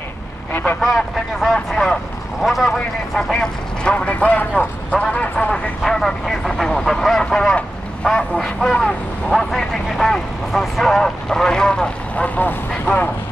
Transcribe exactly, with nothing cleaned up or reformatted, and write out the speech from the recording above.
І така оптимізація, вона вийдеться тим, що в лікарню доведеться лозівчанам їздити до Харкова, а у школи возити дітей з усього району в одну школу.